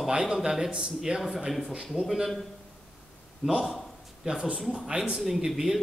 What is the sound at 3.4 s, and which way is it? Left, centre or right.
Speech, centre.